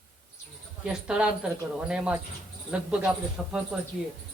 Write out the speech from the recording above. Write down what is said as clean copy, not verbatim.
કે સ્થળાંતર કરો, અને એમાં લગભગ આપણે સફળ પણ છીએ.